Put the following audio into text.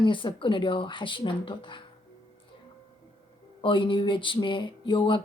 땅에서 끊으려 하시는도다. 의인이 외침에 여호와.